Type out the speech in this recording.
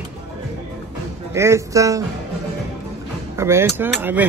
Esta. Vabbè, esta, vabbè.